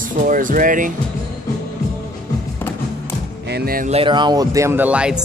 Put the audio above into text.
Floor is ready. And then later on we'll dim the lights.